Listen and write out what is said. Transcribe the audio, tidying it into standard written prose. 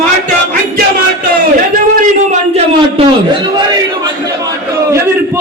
மாட்டோம், அஞ்ச மாட்டோம். எதுவரினும் அஞ்ச மாட்டோம். எதுவரையிலும் அஞ்ச மாட்டோம். எதிர்ப்போம்.